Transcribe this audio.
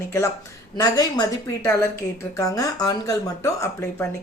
பண்ணிக்கலாம். நகை மதிப்பீட்டாளர் கேட்டிருக்காங்க. ஆண்கள் மட்டும் அப்ளை.